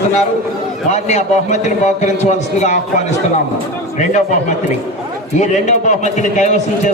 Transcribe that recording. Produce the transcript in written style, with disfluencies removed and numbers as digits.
వారిని ఆ బహుమతిని బహుకరించవలసిందిగా ఆహ్వానిస్తున్నాము. రెండో బహుమతిని, ఈ రెండో బహుమతిని కైవసం.